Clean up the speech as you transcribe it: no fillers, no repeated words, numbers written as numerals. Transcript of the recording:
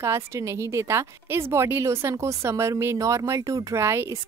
Cast नहीं देता। इस बॉडी लोशन को समर में normal to dry